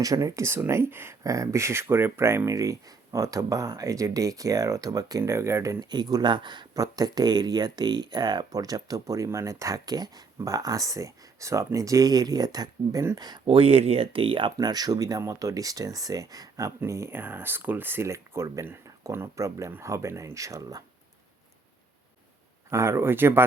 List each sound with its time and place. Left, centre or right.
0.0 s speech: right
1.2 s speech: right
5.2 s speech: right
5.8 s speech: right
6.3 s speech: right
6.7 s speech: right
14.1 s speech: right
14.5 s speech: right
22.7 s speech: right